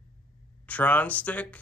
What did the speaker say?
Tron stick.